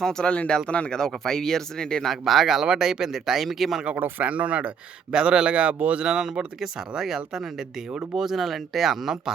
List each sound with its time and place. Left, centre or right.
0.0 s speech: centre
0.3 s speech: left
1.2 s speech: centre
2.0 s speech: centre
4.2 s speech: right
5.1 s a man's voice: right
6.1 s speech: centre